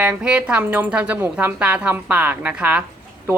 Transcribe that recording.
ลงเพศทำนมทำจมูกทำตาทำปากนะคะ